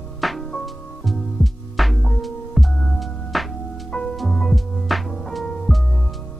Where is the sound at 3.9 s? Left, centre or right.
Centre.